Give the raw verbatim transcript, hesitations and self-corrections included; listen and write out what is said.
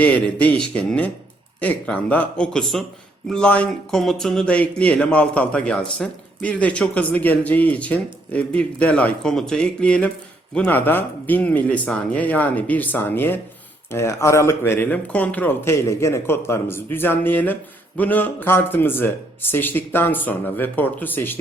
Değeri değişkenini ekranda okusun. Line komutunu da ekleyelim, alt alta gelsin. Bir de çok hızlı geleceği için e, bir delay komutu ekleyelim. Buna da bin milisaniye, yani bir saniye e, aralık verelim. Ctrl T ile gene kodlarımızı düzenleyelim. Bunu kartımızı seçtikten sonra ve portu seçtikten